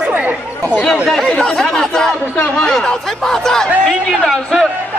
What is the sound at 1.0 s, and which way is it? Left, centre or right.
Speech, centre.